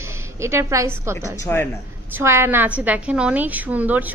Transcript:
এটার প্রাইস কত? 6 আনা। 6 আনা আছে, দেখেন অনেক সুন্দর।